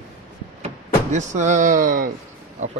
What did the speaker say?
This